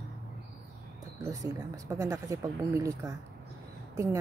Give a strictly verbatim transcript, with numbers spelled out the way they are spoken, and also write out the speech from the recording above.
Tatlo sila. Mas maganda kasi pag bumili ka, tingnan.